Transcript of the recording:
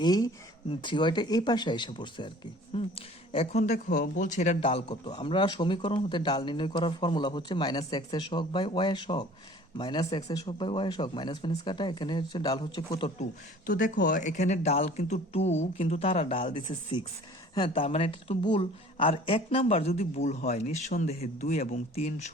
এই থ্রি ওয়াইটা এই পাশে এসে পড়ছে আর কি। এখন দেখো, বলছে এটা ডাল কত? আমরা সমীকরণ হতে ডাল নির্ণয় করার ফর্মুলা হচ্ছে মাইনাস এক্স এর সহগ বাই ওয়াই এর সহগ, মাইনাস এক্স এর সহগ বাই ওয়াই এর সহগ, মাইনাস মাইনাস কাটা, এখানে হচ্ছে ডাল হচ্ছে কত? টু। তো দেখো, এখানে ডাল কিন্তু টু, কিন্তু তারা ডাল দিছে সিক্স। হ্যাঁ, তার মানে এটা তো ভুল। আর এক নাম্বার যদি ভুল হয়, নিঃসন্দেহে দুই এবং তিন।